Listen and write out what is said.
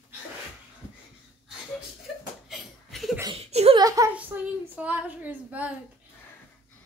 The hash slinging slasher is back.